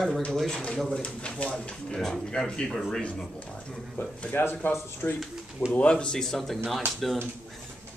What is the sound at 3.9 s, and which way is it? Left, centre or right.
Speech, left.